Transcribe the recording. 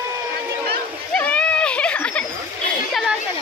चलो चलो।